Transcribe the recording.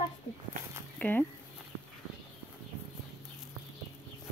Oke.